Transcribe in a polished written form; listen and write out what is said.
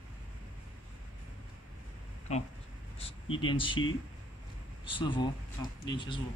好，1.74伏啊，1.74伏。